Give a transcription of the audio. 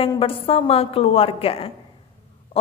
Bersama keluarga.